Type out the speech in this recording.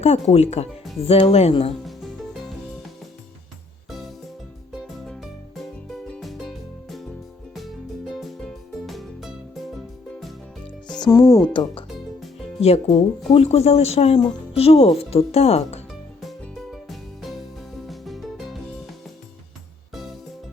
Яка кулька? Зелена. Смуток. Яку кульку залишаємо? Жовту, так.